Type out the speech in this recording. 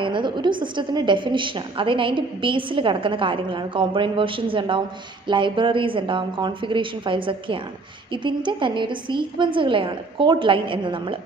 പറയുന്നത് ഒരു സിസ്റ്റത്തിന്റെ ഡെഫിനിഷനാണ്. അതായത് അതിന്റെ ബേസിൽ കിടക്കുന്ന കാര്യങ്ങളാണ്. കോമ്പണൻറ്റ് വേർഷൻസ് ഉണ്ടാവും, ലൈബ്രറീസ് ഉണ്ടാവും, കോൺഫിഗറേഷൻ ഫയൽസ് ഒക്കെയാണ്. ഇതിന്റെ തന്നെ ഒരു സീക്വൻസുകളെയാണ് കോഡ് ലൈൻ എന്ന് നമ്മൾ